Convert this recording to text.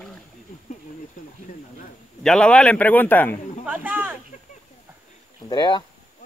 ¿Ya la valen? Preguntan. Andrea.